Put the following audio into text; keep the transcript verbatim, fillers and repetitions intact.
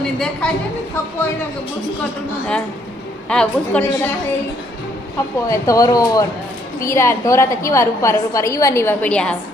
દેખાય છે ને થપ્પો એને કે બુસ્કટ. હા હા, બુસ્કટ થપ્પો હે, ધોરો પીરા ધોરા તો કેવા રૂપારા રૂપારા ઈવા નીવા પડ્યા.